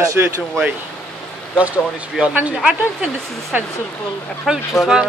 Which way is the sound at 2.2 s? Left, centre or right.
Centre.